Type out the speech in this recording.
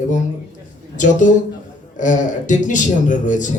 এবং যত টেকনিশিয়ানরা রয়েছে।